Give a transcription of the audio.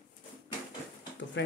तो फ्रेंड्स।